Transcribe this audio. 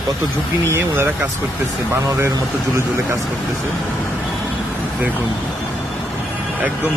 কত ঝুঁকি নিয়ে ওনারা কাজ করতেছে, বানরের মতো ঝুলে ঝুলে কাজ করতেছে। দেখুন, একদম।